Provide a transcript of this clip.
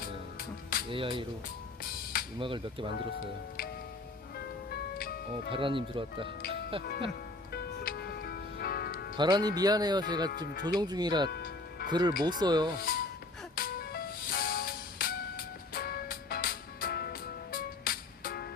AI로 음악을 몇 개 만들었어요. 바라님 들어왔다. 바라님 미안해요. 제가 지금 조정 중이라 글을 못 써요.